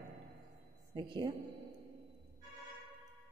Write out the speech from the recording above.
देखिए।